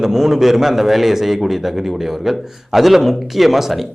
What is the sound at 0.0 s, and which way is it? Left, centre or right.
A man's voice, centre.